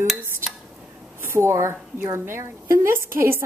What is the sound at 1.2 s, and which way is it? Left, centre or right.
A woman's voice, right.